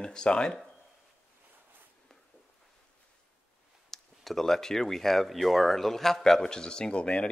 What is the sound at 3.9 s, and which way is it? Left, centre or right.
Speech, centre.